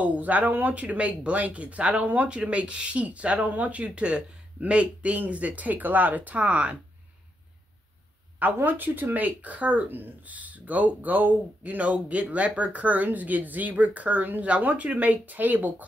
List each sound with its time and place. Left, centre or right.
0.0 s speech: right
8.6 s speech: right